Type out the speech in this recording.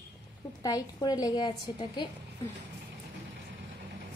খুব টাইট করে লেগে আছে এটাকে।